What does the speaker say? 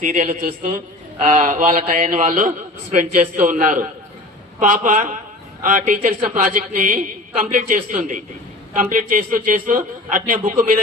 Serial చూస్తూ వాళ్ళ time వాళ్ళు స్పెండ్ చేస్తూ ఉన్నారు. పాప టీచర్స్ ప్రాజెక్ట్ ని కంప్లీట్ చేస్తుంది. కంప్లీట్ చేస్తూ చేస్తూ అట్నే బుక్ మీద.